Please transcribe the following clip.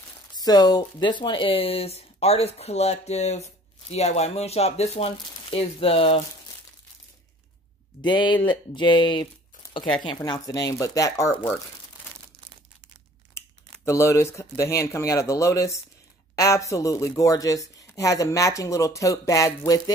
So this one is Artist Collective DIY Moon Shop. This one is the Dale J. Okay, I can't pronounce the name, but that artwork. The lotus, the hand coming out of the lotus. Absolutely gorgeous. It has a matching little tote bag with it.